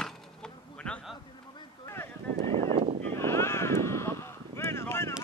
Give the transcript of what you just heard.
Buena. Buena, buena.